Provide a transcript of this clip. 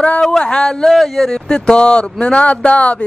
Waxaa loo yidhi titoor minaadaabi.